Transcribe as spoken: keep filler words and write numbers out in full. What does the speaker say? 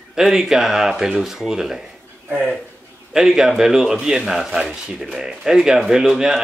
အဲ့ဒီကံဟာဘယ်လိုဆိုးတယ်လဲ အဲ အဲ့ဒီကံဘယ်လိုအပြစ်အနာစာတွေရှိတယ်လဲအဲ့ဒီကံဘယ်လိုများ။